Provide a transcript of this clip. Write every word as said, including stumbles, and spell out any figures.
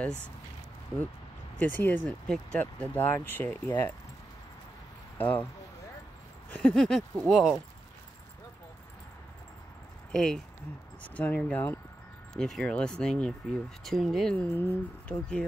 Because he hasn't picked up the dog shit yet. Oh. Whoa. Hey, Stoner Gump. If you're listening, if you've tuned in, Tokyo.